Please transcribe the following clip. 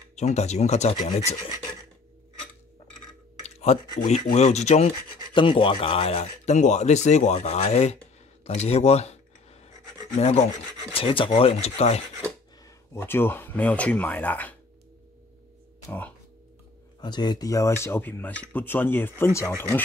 这种代志阮较早定咧做的。啊，有的有一种长外牙的啦，长外咧洗外牙的，但是彼我免怎讲，找10块用一摆，我就没有去买啦。哦，啊，这个 DIY 小品嘛是不专业分享的同学。